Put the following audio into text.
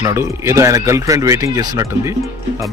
ఏదో ఆయన girl friend waiting చేస్తున్నట్టుంది.